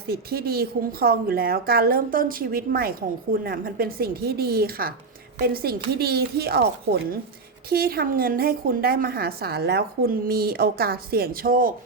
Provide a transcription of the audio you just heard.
สิทธิ์ที่ดีคุ้มครองอยู่แล้ว การเริ่มต้นชีวิตใหม่ของคุณน่ะมันเป็นสิ่งที่ดีค่ะ เป็นสิ่งที่ดีที่ออกผลที่ทำเงินให้คุณได้มหาศาลแล้วคุณมีโอกาสเสี่ยงโชค